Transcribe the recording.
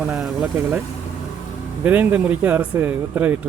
வழக்குகளை விரைந்து முடிக்க அரசு உத்தரவிட்டு.